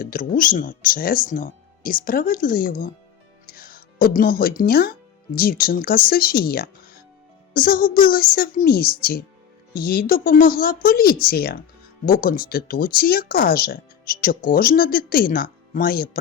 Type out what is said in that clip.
Дружно, чесно і справедливо. Одного дня дівчинка Софія загубилася в місті. Їй допомогла поліція, бо Конституція каже, що кожна дитина має